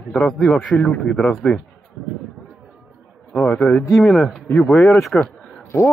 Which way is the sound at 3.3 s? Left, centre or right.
Centre.